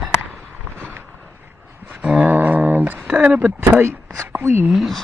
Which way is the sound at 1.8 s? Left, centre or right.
Right.